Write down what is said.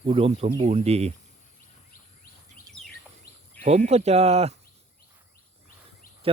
อุดมสมบูรณ์ดี ผมก็จะ